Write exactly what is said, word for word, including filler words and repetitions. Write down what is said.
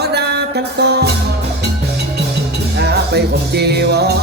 ดากันก่อน หาไปห่มจีว